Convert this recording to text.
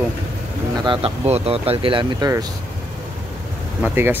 Ang natatakbo, total kilometers. Matigas.